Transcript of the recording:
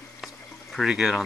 Pretty good on.